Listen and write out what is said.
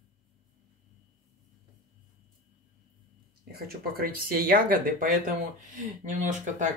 Я хочу покрыть все ягоды, поэтому немножко так.